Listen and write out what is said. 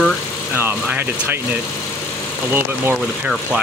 I had to tighten it a little bit more with a pair of pliers.